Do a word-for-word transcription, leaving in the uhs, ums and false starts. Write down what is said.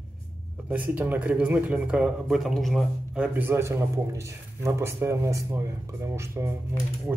Относительно кривизны клинка об этом нужно обязательно помнить на постоянной основе, потому что, ну,